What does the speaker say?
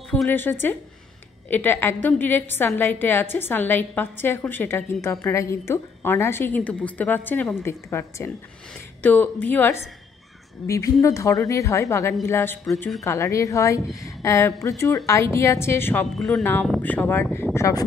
ফুল এসেছে। এটা একদম ডিরেক্ট সানলাইটে আছে, সানলাইট পাচ্ছে এখন, সেটা কিন্তু আপনারা কিন্তু অনায়াসেই কিন্তু বুঝতে পারছেন এবং দেখতে পাচ্ছেন। তো ভিউয়ার্স, বিভিন্ন ধরনের হয় বাগানবিলাস, প্রচুর কালারের হয়, প্রচুর আইডিয়া আছে, সবগুলো নাম সবার সব।